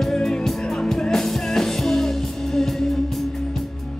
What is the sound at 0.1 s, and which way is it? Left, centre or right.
Music, centre.